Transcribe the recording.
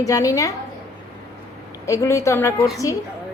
জানি না, এগুলোই তো আমরা করছি।